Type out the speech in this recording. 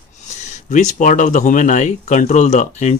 Which part of the human eye control the